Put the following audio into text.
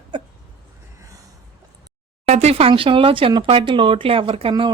ప్రతి ఫంక్షన్లో చిన్నపాటి లోట్లు ఎవరికన్నా.